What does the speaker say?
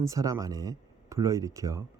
사람 안에 불러일으켜.